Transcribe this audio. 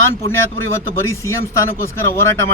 ಪುಣ್ಯಾತ್ಮರು ಇವತ್ತು ಬರೀ ಸಿಎಂ ಸ್ಥಾನಕ್ಕೋಸ್ಕರ ಹೋರಾಟ.